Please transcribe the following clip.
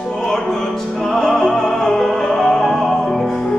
Toward the town.